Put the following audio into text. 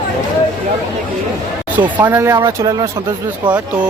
So finally আমরা চলে এলাম সন্তোষপুর স্কোয়ার। তো